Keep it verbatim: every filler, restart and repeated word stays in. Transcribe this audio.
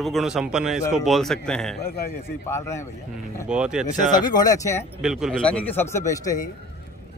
गुण संपन्न इसको बोल सकते हैं। बस ऐसे ही पाल रहे हैं भैया। हम्म, बहुत ही अच्छा। सभी घोड़े अच्छे हैं। बिल्कुल बिल्कुल, नहीं कि सबसे बेस्ट है ही।